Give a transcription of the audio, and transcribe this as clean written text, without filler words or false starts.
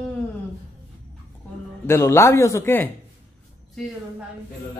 ¿De los labios o qué? Sí, de los labios.